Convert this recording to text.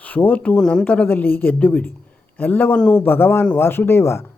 ಸೋತು ನಂತರದಲ್ಲಿ ಗೆದ್ದುಬಿಡಿ. ಎಲ್ಲವನ್ನೂ ಭಗವಾನ್ ವಾಸುದೇವ.